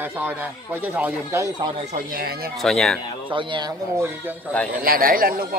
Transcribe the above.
Sòi nè, quay cái sòi giùm cái sòi này, sòi nhà nha. Sòi nhà. Sòi nhà không có mua gì hết trơn. Đây. Là để lên luôn.